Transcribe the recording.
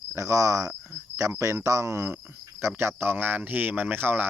แล้วก็จำเป็นต้องกำจัดต่องานที่มันไม่เข้าหลั